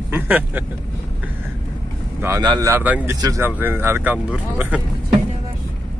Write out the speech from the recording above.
Daha nerelerden geçireceğim seni Erkan, dur. Al sevdiceğine ver.